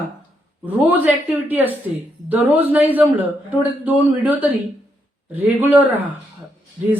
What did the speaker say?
रोज activity असते. दररोज नाही जमलं, आठवड्यात दोन व्हिडिओ तरी रेग्युलर राहा.